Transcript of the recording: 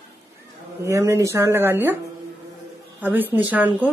ये हमने निशान लगा लिया। अब इस निशान को